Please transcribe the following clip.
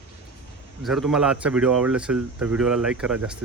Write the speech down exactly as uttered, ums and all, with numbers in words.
जर तुम्हाला आजचा व्हिडिओ आवडला असेल तर व्हिडिओला लाईक करा जास्तीत.